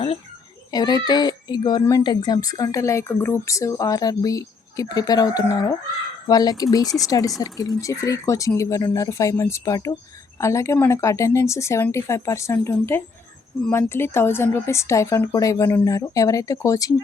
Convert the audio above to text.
ఎవరైతే ఈ government exams అంటే లైక్ గ్రూప్స్, ఆర్ఆర్బికి ప్రిపేర్ అవుతున్నారో వాళ్ళకి BC study circle నుంచి ఫ్రీ కోచింగ్ ఇవ్వనున్నారు 5 మంత్స్ పాటు. అలాగే మనకు అటెండెన్స్ 75% ఉంటే మంత్లీ 1000 రూపీస్ స్టైఫండ్ కూడా ఇవ్వనున్నారు. ఎవరైతే కోచింగ్.